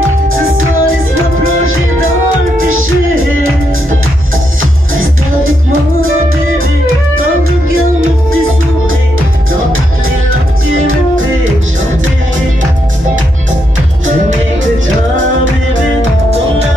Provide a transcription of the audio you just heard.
Ce soir, laisse-moi plonger dans le péché. Reste avec moi, bébé, ton regard me fait sombrer. Dans toutes les langues, tu me fais chanter. Je n'ai que toi, bébé, ton.